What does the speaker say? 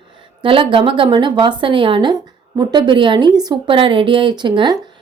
நல்லா கமகமன்னு வாசனையான முட்டை பிரியாணி சூப்பராக ரெடி ஆயிடுச்சுங்க.